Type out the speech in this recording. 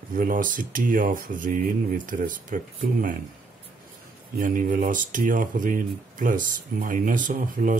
Velocity of rain with respect to man, यानी velocity of rain plus minus of